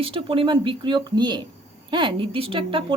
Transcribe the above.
পরিমাণ বিক্রিয়ক নিয়ে, হ্যাঁ, নির্দিষ্ট একটা।